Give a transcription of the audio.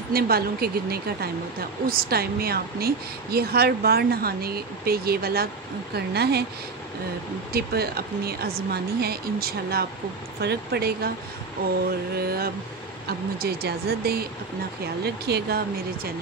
अपने बालों के गिरने का टाइम होता है, उस टाइम में आपने ये हर बार नहाने पे ये वाला करना है, टिप अपनी आज़मानी है, इंशाल्लाह आपको फ़र्क पड़ेगा। और अब मुझे इजाज़त दें, अपना ख्याल रखिएगा, मेरे चैनल।